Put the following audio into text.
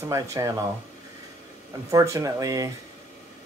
To my channel. Unfortunately,